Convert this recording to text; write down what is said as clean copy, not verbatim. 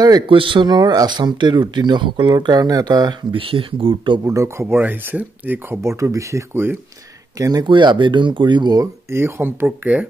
2021 চনৰ আছাম টেট উত্তীৰ্ণসকলৰ কাৰণে এটা বিশেষ গুৰুত্বপূৰ্ণ খবৰ আহিছে। এই খবৰটো বিশেষকৈ কেনেকৈ আবেদন কৰিব এই সম্পৰ্কে।